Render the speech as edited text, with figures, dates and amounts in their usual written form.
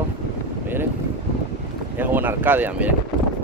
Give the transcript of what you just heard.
Miren, es una Arcadia, miren.